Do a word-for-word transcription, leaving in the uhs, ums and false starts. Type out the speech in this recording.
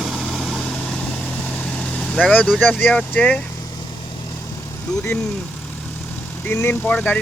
দেখো দু চাষ দেওয়া হচ্ছে, দুদিন তিন দিন পর গাড়ি।